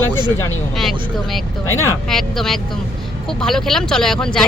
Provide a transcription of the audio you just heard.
লাগছে একটু জানিও আমাকে। একদম একদম। তাই না? একদম একদম, খুব ভালো খেলাম। চলো এখন যাই।